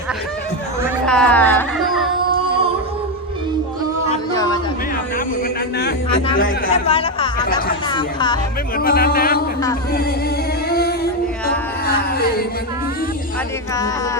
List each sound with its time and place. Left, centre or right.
1.0 s music: centre
4.4 s a sound: centre
6.4 s speech: centre
8.8 s speech: left
10.7 s singing: left
11.9 s music: left